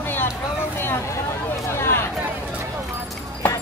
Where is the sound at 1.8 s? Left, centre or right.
Left.